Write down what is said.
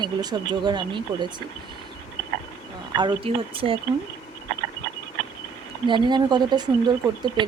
এগুলো সব জোগাড় আমিই করেছি। আরতি হচ্ছে এখন। জানি না আমি কতটা সুন্দর করতে পেরেছি।